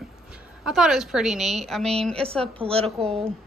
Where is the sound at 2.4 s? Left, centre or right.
Right.